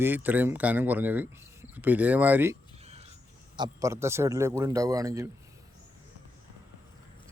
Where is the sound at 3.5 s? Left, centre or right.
Centre.